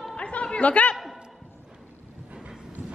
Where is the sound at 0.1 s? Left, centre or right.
Left.